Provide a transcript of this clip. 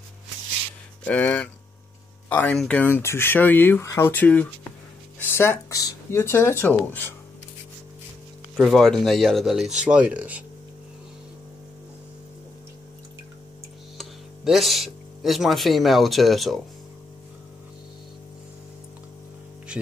I'm going to show you how to sex your turtles, providing they're yellow-bellied sliders. This is my female turtle.